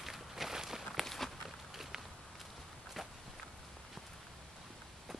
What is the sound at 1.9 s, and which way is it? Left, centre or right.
Walk, centre.